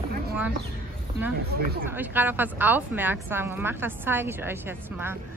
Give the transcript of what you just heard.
Uhren. Ne? Ich habe euch gerade auf was aufmerksam gemacht, das zeige ich euch jetzt mal.